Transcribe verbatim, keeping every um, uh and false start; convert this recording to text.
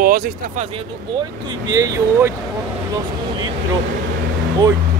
Está fazendo oito e meio, oito quilômetros um litro. oito.